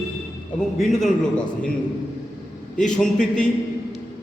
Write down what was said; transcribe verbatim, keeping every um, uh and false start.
এবং বিভিন্ন ধরনের লোক আছে, হিন্দু। এই সম্প্রীতি।